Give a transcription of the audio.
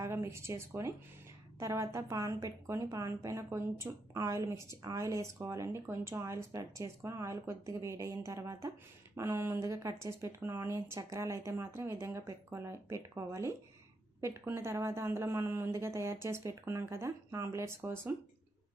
బాగా మిక్స్ చేసుకొని తర్వాత పాన్ పెట్టుకొని పాన్ పైన కొంచెం ఆయిల్ వేసుకోవాలండి. కొంచెం ఆయిల్ స్ప్రెడ్ చేసుకొని ఆయిల్ కొద్దిగా వేడయిన తర్వాత మనం ముందుగా కట్ చేసి పెట్టుకున్న ఆనియన్ చక్రాలు అయితే మాత్రం ఈ విధంగా పెట్టుకోవాలి. పెట్టుకున్న తర్వాత అందులో మనం ముందుగా తయారు చేసి పెట్టుకున్నాం కదా ఆమ్లెట్స్ కోసం.